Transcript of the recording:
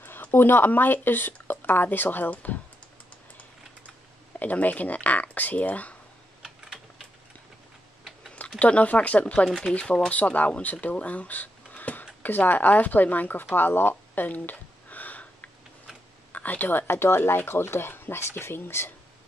Oh no, I might as... Ah, this'll help. And I'm making an axe here. I don't know if I accidentally played in peaceful. I'll sort that out once I built a house. Because I have played Minecraft quite a lot, and I don't like all the nasty things.